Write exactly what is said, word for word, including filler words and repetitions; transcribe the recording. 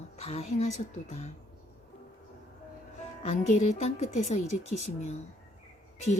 다 행하셨도다. 안개를 땅끝에서 일으키시며.